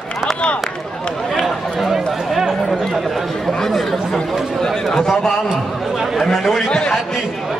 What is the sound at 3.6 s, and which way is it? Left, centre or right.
Speech, centre.